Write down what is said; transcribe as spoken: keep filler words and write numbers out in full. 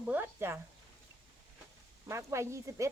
เบิดจ้ะ หมักไว้ยี่สิบเอ็ด